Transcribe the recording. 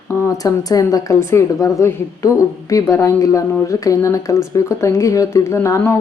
ಚಮಚೆಯಿಂದ ಕಲಸಿ ಇಡಬಾರ್ದು, ಹಿಟ್ಟು ಉಬ್ಬಿ ಬರಂಗಿಲ್ಲ ನೋಡ್ರಿ, ಕೈಯಿಂದನ ಕಲಿಸ್ಬೇಕು. ತಂಗಿ ಹೇಳ್ತಿದ್ಲು, ನಾನು.